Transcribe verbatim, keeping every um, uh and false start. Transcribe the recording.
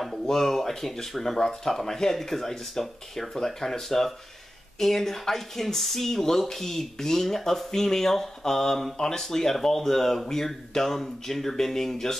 Below. I can't just remember off the top of my head because I just don't care for that kind of stuff. And I can see Loki being a female. Um, honestly, out of all the weird, dumb, gender-bending, just